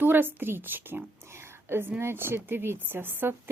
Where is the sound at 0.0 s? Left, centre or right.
Right.